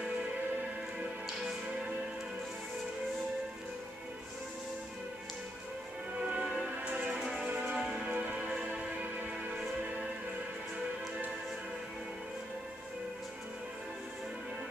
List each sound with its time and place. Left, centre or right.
6.1 s music: right
8.1 s music: right
8.4 s music: centre